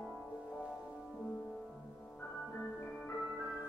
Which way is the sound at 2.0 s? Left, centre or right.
Left.